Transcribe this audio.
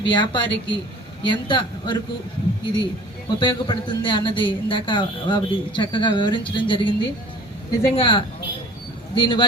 వ్యాపారికి ఎంత వరకు ఇది ఉపయోగపడుతుంది అన్నది ఇందాక ఆవిడ చక్కగా వివరించడం జరిగింది. నిజంగా దీనివల్ల.